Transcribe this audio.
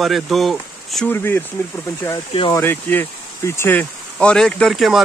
हमारे दो शूरवीर समीरपुर पंचायत के और एक ये पीछे और एक डर के मारे।